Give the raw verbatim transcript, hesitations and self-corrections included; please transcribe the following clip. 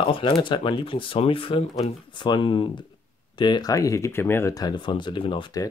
Auch lange Zeit mein Lieblings-Zombie-Film und von der Reihe hier gibt ja mehrere Teile von The Living of Dead.